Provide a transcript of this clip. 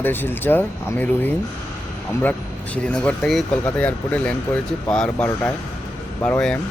আমাদের শিলচর, আমি রুহিন। আমরা শ্রীনগর থেকে কলকাতা এয়ারপোর্টে ল্যান্ড করেছি পার 12টায়, 12 AM।